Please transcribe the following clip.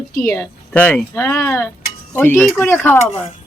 তাই? হ্যাঁ, ওইটাই করে খাওয়াবা।